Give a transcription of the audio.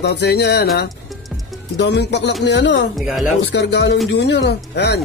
Shoutout sa inyo yan ha. Ang daming paklak ni ano ah. Ni Galang. Oscar Galang Jr. ah. Ayan.